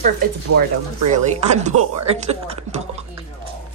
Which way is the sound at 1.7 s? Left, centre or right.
Right.